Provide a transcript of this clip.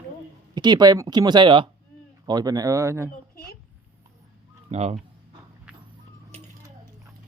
กี้ไปขี่มอเตอร์ไซค์เหรอ โอ้ยไปไหนเออ โหลดคลิป เอา